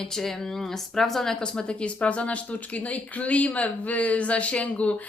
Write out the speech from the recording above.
Mieć sprawdzone kosmetyki, sprawdzone sztuczki, no i klimę w zasięgu.